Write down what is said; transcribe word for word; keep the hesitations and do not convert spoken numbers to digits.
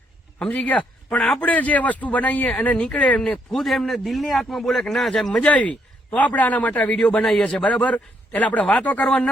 સમજી ગયા? પણ આપણે જે વસ્તુ બનાવીએ અને નીકળે, એમને ખુદ એમને દિલની આત્મા બોલે કે ના સાહેબ, મજા આવી, તો આપણે આના માટે વિડીયો બનાવીએ છીએ, બરાબર? એટલે આપણે વાતો કરવા.